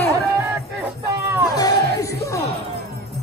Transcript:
Hare Krishna. Hare Krishna.